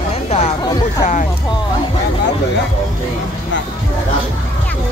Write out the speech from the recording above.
นั้นดาบของผู้ชาย